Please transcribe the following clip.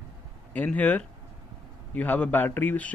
In here you have a battery.